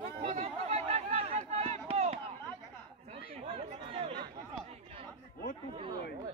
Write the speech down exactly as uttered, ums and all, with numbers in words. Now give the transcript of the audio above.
Outro gol aí.